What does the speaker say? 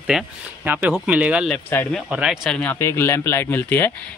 हैं। यहाँ पे हुक मिलेगा लेफ्ट साइड में और राइट साइड में यहाँ पे एक लैंप लाइट मिलती है।